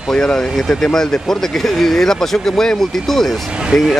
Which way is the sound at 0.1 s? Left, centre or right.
Centre.